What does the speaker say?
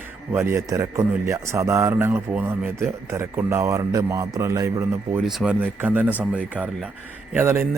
വലിയ തിരക്കൊന്നുമില്ല. സാധാരണ ഞങ്ങൾ പോകുന്ന സമയത്ത് തിരക്കുണ്ടാവാറുണ്ട്. മാത്രമല്ല ഇവിടുന്ന് പോലീസുമാർ നിൽക്കാൻ തന്നെ സമ്മതിക്കാറില്ല. ഏതായാലും ഇന്ന്.